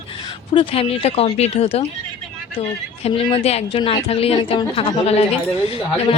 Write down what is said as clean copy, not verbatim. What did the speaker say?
পুরো ফ্যামিলিটা কমপ্লিট হতো। তো ফ্যামিলির মধ্যে একজন না থাকলেই যেন কেমন ফাঁকা ফাঁকা লাগে। যেমন।